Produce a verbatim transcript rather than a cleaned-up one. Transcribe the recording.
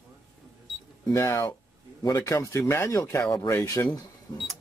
Now, when it comes to manual calibration,